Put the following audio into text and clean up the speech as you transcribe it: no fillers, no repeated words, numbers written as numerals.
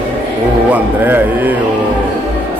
O André aí, o